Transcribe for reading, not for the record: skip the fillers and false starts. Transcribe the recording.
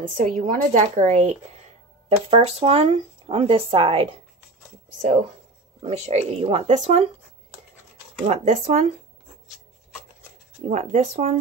So you want to decorate the first one on this side. So let me show you. You want this one, you want this one, you want this one.